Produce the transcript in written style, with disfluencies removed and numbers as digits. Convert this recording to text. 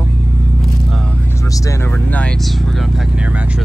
Because we're staying overnight, we're gonna pack an air mattress.